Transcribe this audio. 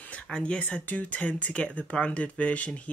And yes, I do tend to get the branded version here.